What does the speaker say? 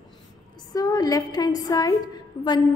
So left hand side 1.